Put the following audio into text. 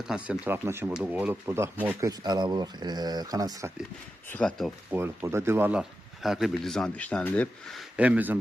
Sistem tərəfindən kimi burada qoyulub. Burada molka üçün əlavə olaraq kanalizasiya xətti, su xətti qoyulub burada. Divarlar fərqli bir dizaynda işlənilib. Evimizin.